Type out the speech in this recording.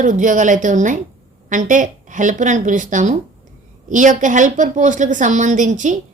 ఉద్యోగాలు అయితే ఉన్నాయి. అంటే హెల్పర్ అని పిలుస్తాము. ఈ యొక్క హెల్పర్ పోస్టులకు సంబంధించి.